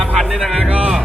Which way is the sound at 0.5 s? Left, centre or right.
Right.